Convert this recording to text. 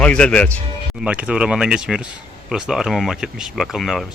Ama güzel bir araç. Markete uğramadan geçmiyoruz. Burası da arama marketmiş. Bakalım ne varmış.